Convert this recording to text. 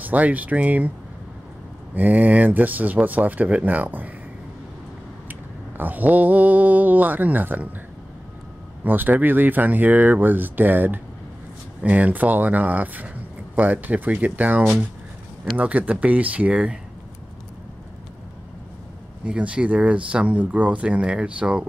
Livestream, and this is what's left of it now. A whole lot of nothing. Most every leaf on here was dead and fallen off, but if we get down and look at the base here, you can see there is some new growth in there. So